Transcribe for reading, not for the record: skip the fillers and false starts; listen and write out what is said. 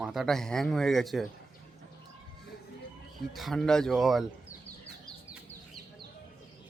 মাথাটা হ্যাং হয়ে গেছে, কি ঠান্ডা জল।